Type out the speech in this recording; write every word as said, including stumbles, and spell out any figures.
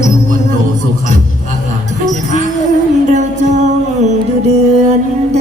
วันโนสุขังพระลัง ไม่ใช่พระ เราจ้องดูเดือน